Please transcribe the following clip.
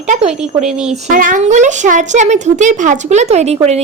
এটা তৈরি করে নিয়েছি। আর আঙ্গুলের সাহায্যে আমি ধুতির ভাঁজগুলো তৈরি করে।